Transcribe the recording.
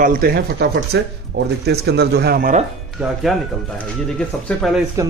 निकालते हैं फटाफट से और देखते हैं इसके अंदर जो है हमारा क्या क्या निकलता है। ये देखिए, सबसे पहले इसके अंदर।